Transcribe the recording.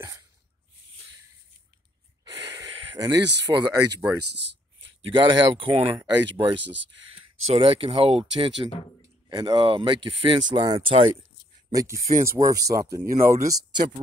And these is for the H braces. You got to have corner H braces so that can hold tension and make your fence line tight, make your fence worth something. You know, this temporary.